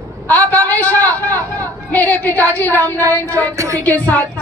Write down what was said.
आप हमेशा मेरे पिताजी रामनारायण चौधरी जी के साथ।